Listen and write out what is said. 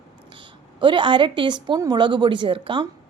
ഒരു അര ടീസ്പൂൺ മുളക് പൊടി ചേർക്കാം.